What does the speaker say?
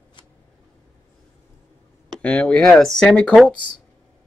And we have Sammie Coates.